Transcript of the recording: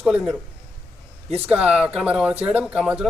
మీరు ఇసుక అక్రమ రవాణా చేయడం, కమాంచడం.